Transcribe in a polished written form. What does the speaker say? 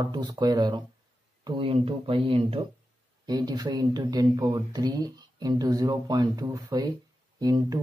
R2 square வரும். 2 into pi into 85 into 10 power 3 into 0.25 into.